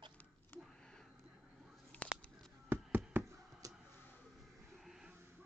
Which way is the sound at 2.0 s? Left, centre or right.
Centre.